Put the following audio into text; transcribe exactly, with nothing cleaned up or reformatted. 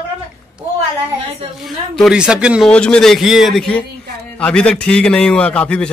वो वाला है। तो ऋषभ के नोज में देखिए, ये देखिए अभी तक ठीक नहीं हुआ, काफी।